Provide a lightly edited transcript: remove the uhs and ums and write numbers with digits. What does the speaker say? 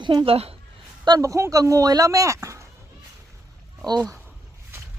ต้นบักฮุ่งก็โงยแล้วแม่ โอ้